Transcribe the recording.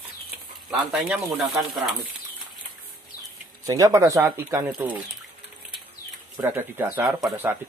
Lantainya menggunakan keramik. Sehingga pada saat ikan itu berada di dasar, pada saat